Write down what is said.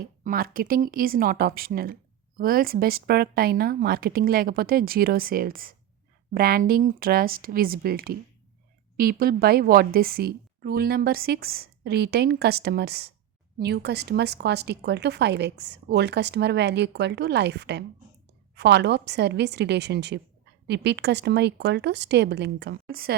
Marketing is not optional. World's best product అయినా marketing లేకపోతే zero sales. Branding, trust, visibility. People buy what they see. Rule number 6, retain customers. New customers cost equal to 5x, old customer value equal to lifetime. Follow up service relationship. Repeat customer equal to stable income.